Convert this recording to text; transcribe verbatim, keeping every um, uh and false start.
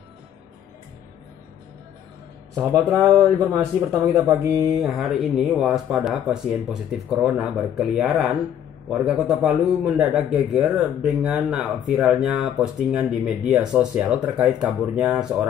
Sahabat Ral, informasi pertama kita pagi hari ini, waspada pasien positif corona berkeliaran. Warga Kota Palu mendadak geger dengan viralnya postingan di media sosial terkait kaburnya seorang